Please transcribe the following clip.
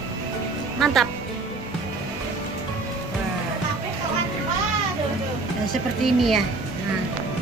Mantap. Nah, seperti ini ya. Nah.